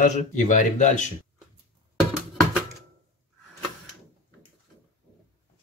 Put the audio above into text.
И варим дальше.